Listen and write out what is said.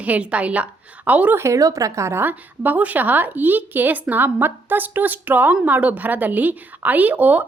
ಹೇಳ್ತಾ ಇಲ್ಲ. ಅವರು ಹೇಳೋ ಪ್ರಕಾರ ಬಹುಶಃ ಈ ಕೇಸ್ನ ಮತ್ತಷ್ಟು ಸ್ಟ್ರಾಂಗ್ ಮಾಡೋ ಭರದಲ್ಲಿ IO.